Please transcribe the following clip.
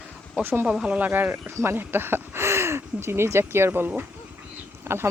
অসম্ভব ভালো লাগার মানে একটা জিনিস, যা কি আর বলবো।